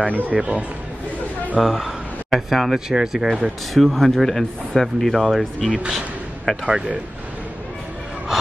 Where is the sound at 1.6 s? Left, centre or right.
Centre.